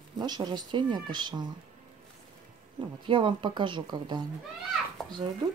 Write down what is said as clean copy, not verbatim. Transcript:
наше растение дышало. Ну вот, я вам покажу, когда они зайдут.